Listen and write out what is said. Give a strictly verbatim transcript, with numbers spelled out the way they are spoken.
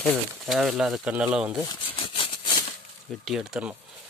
இது தேவையில்லாத கண்ணெல்லாம் வந்து வெட்டி எடுத்துடணும்.